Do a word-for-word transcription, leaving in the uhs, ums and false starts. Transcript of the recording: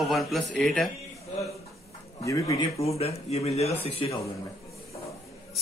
One plus eight है, ये भी P D approved है, ये मिल जाएगा सिक्सटी थाउजेंड में।